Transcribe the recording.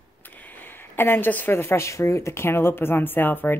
And then just for the fresh fruit, the cantaloupe was on sale for